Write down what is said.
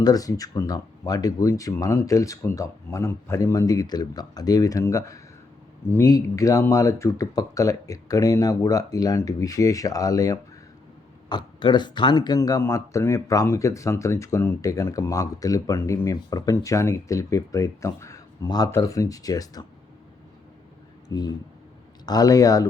సందర్శించుకుందాం, వాటి గురించి మనం తెలుసుకుందాం, మనం 10 మందికి తెలుపుదాం. అదేవిధంగా మీ గ్రామాల చుట్టుపక్కల ఎక్కడైనా కూడా ఇలాంటి విశేష ఆలయం అక్కడ స్థానికంగా మాత్రమే ప్రాముఖ్యత సంతరించుకొని ఉంటే కనుక మాకు తెలుపండి. మేము ప్రపంచానికి తెలిపే ప్రయత్నం మా తరఫు నుంచి చేస్తాం. ఈ ఆలయాలు.